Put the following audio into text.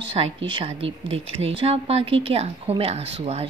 साई की शादी देख ले, जहाँ पाखी के आंखों में आंसू आ।